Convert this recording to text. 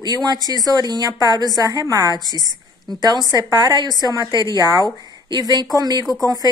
E uma tesourinha para os arremates. Então, separa aí o seu material e vem comigo conferir.